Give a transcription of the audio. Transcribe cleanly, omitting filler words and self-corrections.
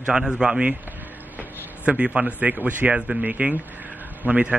John has brought me some beef on a stick, which he has been making. Let me test.